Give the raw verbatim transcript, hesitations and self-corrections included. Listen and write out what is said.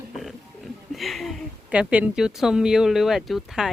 ก็เป็นจุดชมวิวหรือว่าจุดถ่าย